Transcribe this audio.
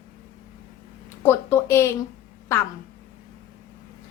กดตัวเองต่ำ